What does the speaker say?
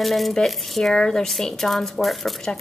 Cinnamon bits here. There's St. John's wort for protection.